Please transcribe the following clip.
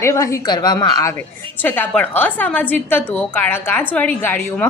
કાર્યવાહી કરવામાં આવે છતાં પણ અસામાજિક તત્વો કાળા કાચવાળી ગાડીઓમાં.